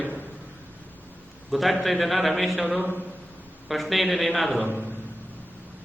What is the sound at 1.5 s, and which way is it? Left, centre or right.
A man's voice, centre.